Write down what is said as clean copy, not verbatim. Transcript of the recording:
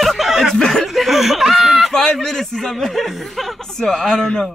It's been 5 minutes since I met. So I don't know.